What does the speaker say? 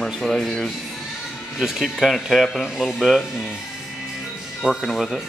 That's what I use. Just keep kind of tapping it a little bit and working with it.